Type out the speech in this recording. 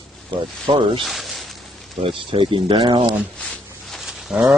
But first, let's take him down. All